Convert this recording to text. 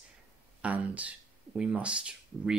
And we must